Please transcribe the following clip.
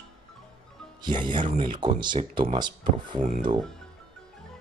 y hallaron el concepto más profundo.